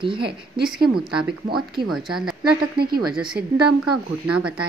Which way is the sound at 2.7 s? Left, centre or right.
Right.